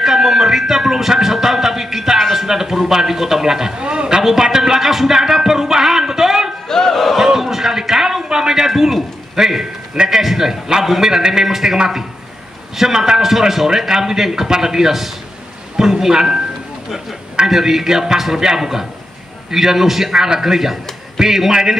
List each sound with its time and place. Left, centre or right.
0.0 s music: centre
2.3 s speech: centre
3.8 s a sound: right
4.2 s music: centre
6.9 s battle cry: centre
7.2 s a sound: centre
11.0 s a man's voice: centre
13.3 s a man's voice: centre
17.5 s a man's voice: centre